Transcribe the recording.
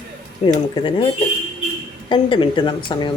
ഇനി നമുക്കിതിനെ ഒരു 2 മിനിറ്റ് സമയം.